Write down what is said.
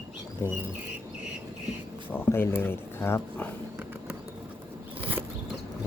ดึง ออกได้เลยนะครับ